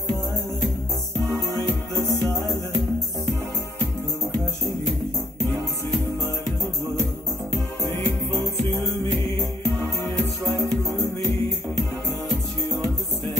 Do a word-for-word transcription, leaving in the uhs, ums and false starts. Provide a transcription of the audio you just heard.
Violence, break the silence, come crashing in into my little world. Painful to me, it's right through me. Can't you understand?